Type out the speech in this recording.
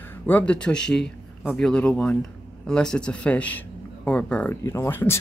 Rub the tushy of your little one, unless it's a fish or a bird. You don't want to